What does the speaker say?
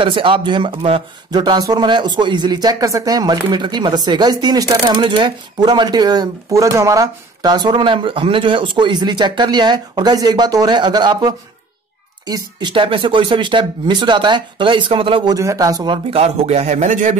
तरह से आप जो है जो ट्रांसफार्मर है उसको इजीली चेक कर सकते हैं मल्टीमीटर की मदद से। गाइस 3 स्टेप में हमने जो है पूरा जो हमारा ट्रांसफार्मर है हमने जो है उसको इजीली चेक कर लिया है। और गाइस एक बात और है, अगर आप इस स्टेप में से कोई सा भी स्टेप मिस हो जाता है तो गाइस इसका मतलब वो जो है ट्रांसफार्मर बेकार हो गया है। मैंने जो है